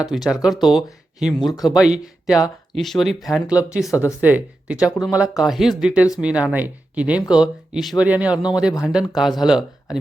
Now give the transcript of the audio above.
विचार करतो, ही मूर्खबाई त्या ईश्वरी फॅन क्लबची सदस्य आहे, तिच्याकडून मला काहीच डिटेल्स मिळणार नाही की नेमकं ईश्वरी आणि अर्णवमध्ये भांडण का झालं. आणि